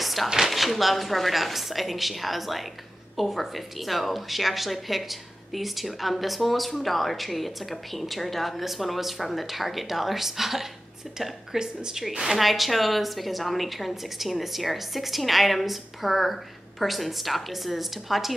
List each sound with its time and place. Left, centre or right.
0.0 s a sound: centre
0.4 s speech: centre
11.5 s a woman's voice: right
12.4 s speech: centre